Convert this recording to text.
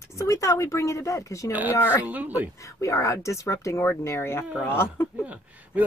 So we thought we'd bring you to bed because, you know, we are out disrupting ordinary after all. Yeah. We